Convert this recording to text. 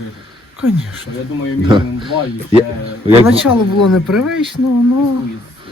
Конечно. Я думаю, мінімум два і ще Поначалу було непривично, но.